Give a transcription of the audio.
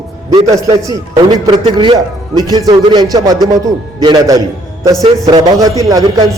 देत असल्याची भावनिक प्रतिक्रिया निखिल चौधरी यांच्या माध्यमातून देण्यात आली. तसेच प्रभागातील नागरिकांचे.